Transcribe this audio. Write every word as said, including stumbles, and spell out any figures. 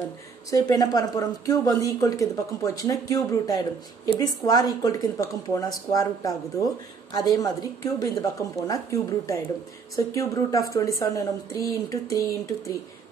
So இப்போ என்ன பண்ண போகிறோம்? கியூப் வந்து ஈக்குவல்ட்டுக்கு இந்த பக்கம் போச்சுன்னா கியூப் ரூட் ஆகிடும். எப்படி ஸ்கொயர் ஈக்குவல்ட்டுக்கு இந்த பக்கம் போனால் ஸ்கொயர் ரூட் ஆகுதோ, அதே மாதிரி கியூப் இந்த பக்கம் போனால் கியூப் ரூட் ஆகிடும். So cube root of twenty seven வேணும். Three into three into three.